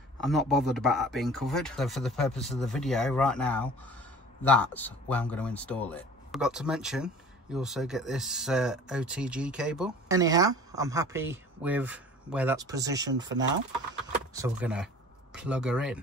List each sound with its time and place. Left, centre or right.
0.2 s speech: centre